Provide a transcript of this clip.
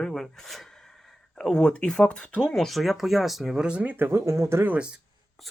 Гривень. От, і факт в тому, що я пояснюю, ви розумієте, ви умудрились.